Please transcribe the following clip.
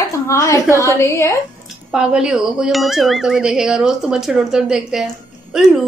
कहाँ है कहाँ नहीं है। पागल ही होगा कोई जो मच्छर उड़ते हुए देखेगा, रोज तो मच्छर उड़ते हुए देखते हैं। उल्लू।